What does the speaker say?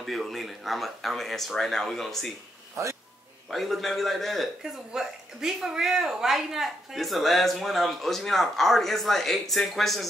Be with Lena. I'm gonna answer right now. We gonna see. Why you looking at me like that? Cause what? Be for real. Why you not playing? This is the last one. What you mean? I've already answered like 8, 10 questions.